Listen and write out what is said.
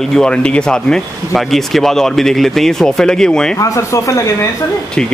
की वारंटी के साथ में। बाकी इसके बाद और भी देख लेते हैं, ये सोफे लगे हुए हैं। हाँ सर, सोफे लगे हुए हैं सर। ठीक।